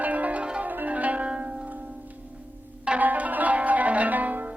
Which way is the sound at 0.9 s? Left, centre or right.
Right.